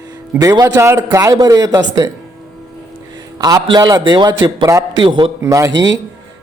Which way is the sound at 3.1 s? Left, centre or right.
Right.